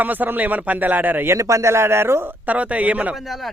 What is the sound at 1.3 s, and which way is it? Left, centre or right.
Speech, right.